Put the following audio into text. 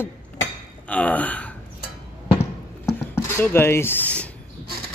So guys,